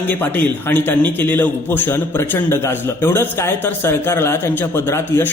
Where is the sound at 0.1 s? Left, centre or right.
Left.